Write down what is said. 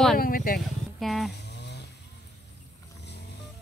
อน ไม่แต่ง จ้า